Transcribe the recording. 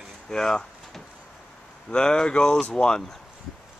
Yeah. There goes one.